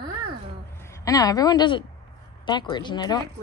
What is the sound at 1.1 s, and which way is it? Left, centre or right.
A woman's voice, centre.